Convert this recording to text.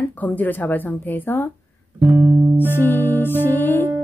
검지로 잡은 상태에서 C, C,